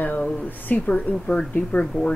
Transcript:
super uper duper gorgeous.